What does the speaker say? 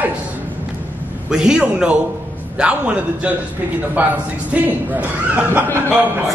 But he don't know that I'm one of the judges picking the final 16. Right. Oh my.